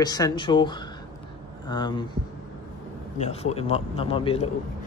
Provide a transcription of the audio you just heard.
Essential. Yeah, I thought that might be a little.